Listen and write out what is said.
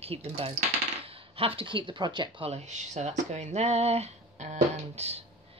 Keep them both. Have to keep the project polish, so that's going there, and